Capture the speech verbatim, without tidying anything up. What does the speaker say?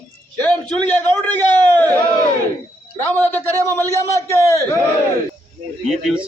Shem ಶುಲ್ಗೆ ಗೌಡ್ರಿಗೆ, ಗ್ರಾಮದ ಕರಿಯಮ್ಮ ಮಲ್ಲಿಗೆಮ್ಮಕ್ಕೆ. ಈ ದಿವಸ.